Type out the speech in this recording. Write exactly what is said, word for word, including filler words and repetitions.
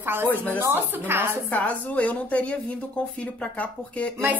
Pois, mas Falo assim, no nosso caso. assim, no nosso caso, eu não teria vindo com o filho pra cá porque Mas